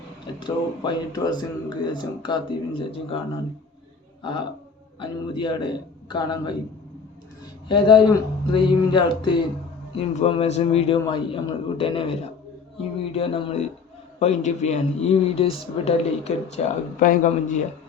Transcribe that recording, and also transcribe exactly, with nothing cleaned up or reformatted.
എത്രയോ പതിനെട്ട് വർഷങ്ങൾക്ക് ശേഷം കാത്തിരിപ്പിന് ശേഷം കാണാൻ ആ അനുഭൂതി അവിടെ കാണാൻ കഴിയും. ഏതായാലും റഹീമിന്റെ അടുത്ത ഇൻഫർമേഷൻ വീഡിയോയുമായി നമ്മൾ ഉടനെ വരാം. ഈ വീഡിയോ നമ്മൾ വൈൻഡപ്പ് ചെയ്യാണ്. ഈ വീഡിയോ ഇഷ്ടപ്പെട്ടാൽ ലൈക്ക് അടിക്കുക, അഭിപ്രായം കമൻറ്റ് ചെയ്യുക.